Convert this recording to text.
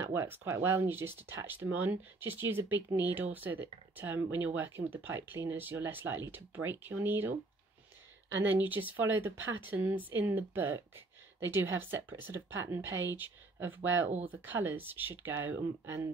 That works quite well, and you just attach them on. Just use a big needle so that when you're working with the pipe cleaners, you're less likely to break your needle. And then you just follow the patterns in the book. They do have separate sort of pattern page of where all the colours should go and